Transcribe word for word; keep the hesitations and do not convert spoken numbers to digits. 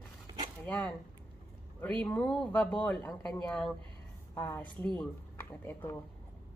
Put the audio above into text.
Ayan. Removable ang kanyang uh, sling. At ito.